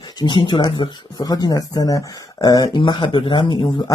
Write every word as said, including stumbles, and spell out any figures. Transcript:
siedemdziesięciu lat wychodzi na scenę e, i macha biodrami i mówi: